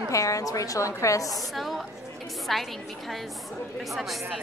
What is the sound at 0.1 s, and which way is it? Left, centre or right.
A woman's voice, left.